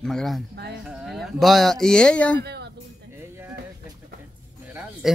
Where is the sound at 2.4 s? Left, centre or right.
Right.